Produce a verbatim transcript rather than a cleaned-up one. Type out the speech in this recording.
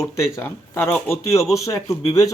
করতে চান, তারা অতি অবশ্যই একটু বিবেচনা।